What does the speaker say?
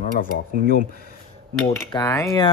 Nó là vỏ khung nhôm. Một cái.